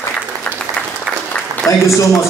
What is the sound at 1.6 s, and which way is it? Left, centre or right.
Speech, left.